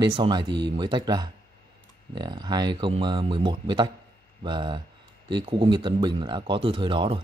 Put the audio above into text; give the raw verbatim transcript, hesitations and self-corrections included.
Đến sau này thì mới tách ra, hai không một một mới tách, và cái khu công nghiệp Tân Bình đã có từ thời đó rồi.